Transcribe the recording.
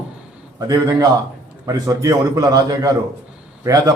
అదేవిధంగా మరి స్వర్గీయ వరుపుల రాజా గారు పేద